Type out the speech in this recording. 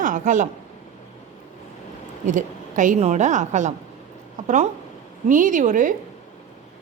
அகலம், இது கையினோட அகலம். அப்புறம் மீதி ஒரு